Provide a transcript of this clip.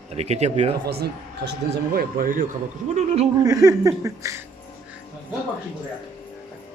Hareket yapıyor. Kafasını kaşıdığın zaman var ya, bayılıyor kafa. Gel bakayım buraya.